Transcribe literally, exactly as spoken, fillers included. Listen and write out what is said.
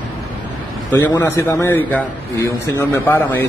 Estoy en una cita médica y un señor me para, me dice: